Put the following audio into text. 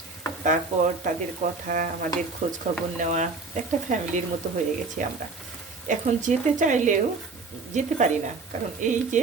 তারপর তাদের কথা, আমাদের খোঁজ খবর নেওয়া, একটা ফ্যামিলির মতো হয়ে গেছি আমরা। এখন যেতে চাইলেও যেতে পারি না, কারণ এই যে।